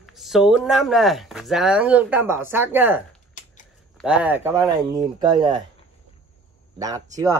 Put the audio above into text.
Số 5 này, giá hương tam bảo sắc nhá. Đây các bác này nhìn cây này. Đạt chưa?